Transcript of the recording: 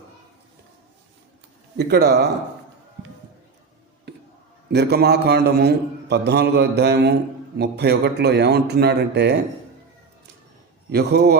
ఇక్కడ నిర్గమకాండము 14వ అధ్యాయము 31లో ఏమంటున్నాడంటే, యెహోవా.